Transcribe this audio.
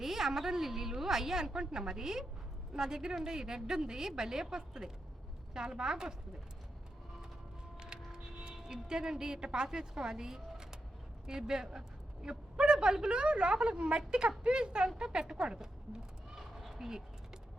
అమరన్ లిల్లీలు అయ్యే అనుకుంటున్నా. మరి నా దగ్గర ఉండే ఈ రెడ్ ఉంది, భలే వస్తుంది, చాలా బాగా వస్తుంది. ఇంతేనండి, ఇట్లా పాస్ వేసుకోవాలి. ఎప్పుడు బల్బులు లోపల మట్టి కప్పి అంతా పెట్టకూడదు. ఇవి.